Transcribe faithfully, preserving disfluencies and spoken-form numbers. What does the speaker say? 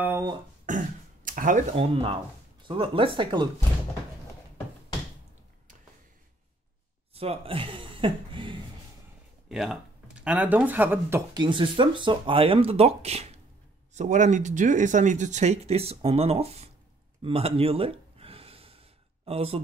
I have it on now. So let's take a look. So yeah, and I don't have a docking system, so I am the dock. So what I need to do is I need to take this on and off manually. Also.